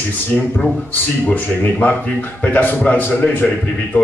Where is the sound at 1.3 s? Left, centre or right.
Left.